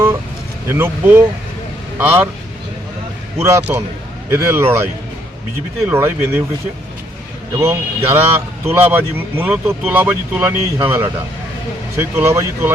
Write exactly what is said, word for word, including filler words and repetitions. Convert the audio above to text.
যে নব্য আর পুরাতন এদের লড়াই, বিজেপিতে এই লড়াই বেঁধে উঠেছে এবং যারা তোলাবাজি, মূলত তোলাবাজি তোলা নিয়েই ঝামেলাটা, সেই তোলাবাজি তোলা।